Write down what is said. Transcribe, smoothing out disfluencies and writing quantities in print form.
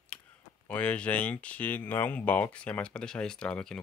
Oi, gente, não é um unboxing, é mais pra deixar registrado aqui no